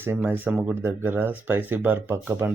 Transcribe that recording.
మైసమ్మ గుడి దగ్గర spicy bar పక్క.